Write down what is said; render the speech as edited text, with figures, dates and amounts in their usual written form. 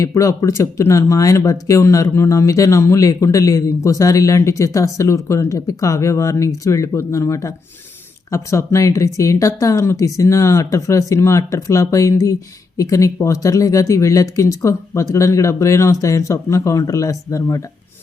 ఎప్పుడు అప్పుడు చెప్తున్నాను, మా ఆయన బతికే ఉన్నారు, నువ్వు నమ్మితే నమ్ము, లేకుంటే లేదు, ఇంకోసారి ఇలాంటివి చేస్తే అస్సలు ఊరుకోనని చెప్పి కావ్య వార్నింగ్ ఇచ్చి వెళ్ళిపోతుంది అనమాట. అప్పుడు స్వప్న ఎంట్రీ ఇచ్చి, ఏంటత్తా నువ్వు తీసిన cinema utter flop అయింది, ఇక నీకు పోస్టర్లే కాదు వెళ్ళి అతికించుకో, బతకడానికి డబ్బులైనా వస్తాయని స్వప్న కౌంటర్లు వేస్తుంది అనమాట.